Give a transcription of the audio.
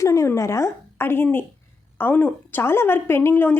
లోనే ఉన్నారా అడిగింది. అవును, చాలా వర్క్ పెండింగ్లో ఉంది.